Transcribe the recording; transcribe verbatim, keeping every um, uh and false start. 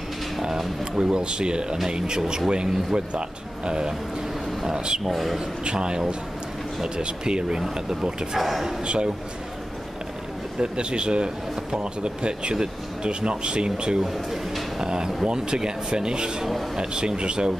Um, we will see a, an angel's wing with that uh, uh, small child that is peering at the butterfly. So uh, th this is a, a part of the picture that does not seem to uh, want to get finished. It seems as though